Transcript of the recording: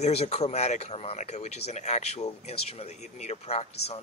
There's a chromatic harmonica, which is an actual instrument that you'd need to practice on.